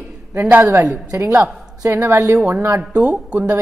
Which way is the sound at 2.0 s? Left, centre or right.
Right.